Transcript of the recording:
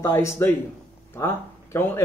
Isso daí, tá? Que é